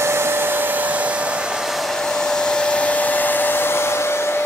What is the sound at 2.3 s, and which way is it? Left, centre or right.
Hair dryer, centre.